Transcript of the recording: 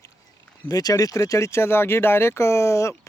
42-43च्या जागी डायरेक्ट.